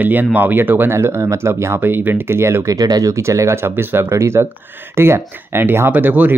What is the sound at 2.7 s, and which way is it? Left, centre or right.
Speech, right.